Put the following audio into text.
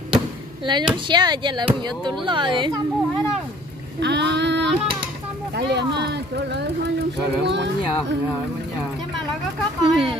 Lấy trong xe chứ là mình nhớ tuấn rồi. À, cái liền mà chỗ lấy hoa trong xe. Rồi muốn nhà, muốn nhà. Nhưng mà nó có.